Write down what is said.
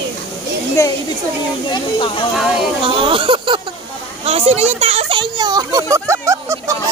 Hindi, ibig sabihin yan yung tao. Oo. Oh, sino yung tao sa inyo?